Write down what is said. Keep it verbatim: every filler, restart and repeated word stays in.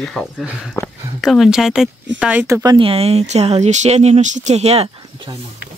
Có mình trai tay tay tụi bao nhiêu chào chú xe nên nó sẽ chạy hả?